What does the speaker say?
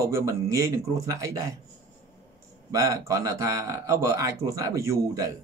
វាមិនងាយនឹងគ្រោះថ្នាក់អីដែរ។ បាទ គ្រាន់តែថាបើអាចគ្រោះថ្នាក់វាយូរទៅ។